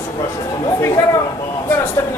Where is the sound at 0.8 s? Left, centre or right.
Left.